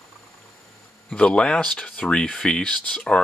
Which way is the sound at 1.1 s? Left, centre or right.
Centre.